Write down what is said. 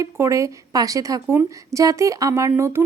করে পাশে থাকুন, যাতে আমার নতুন।